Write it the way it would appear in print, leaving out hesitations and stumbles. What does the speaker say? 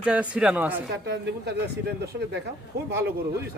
ছিটানো আছে। চারটা নিপুল তার সিটান দর্শকের দেখাও, খুব ভালো গরু, বুঝছিস?